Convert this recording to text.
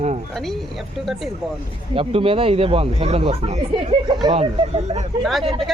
కానీ F2 కంటే ఇది బాగుంది. F2 మీద ఇదే బాగుంది. సంక్రాంతికి వస్తున్నా బాగుంది. నాకు.